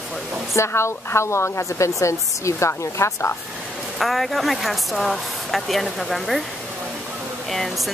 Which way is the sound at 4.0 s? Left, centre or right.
Centre.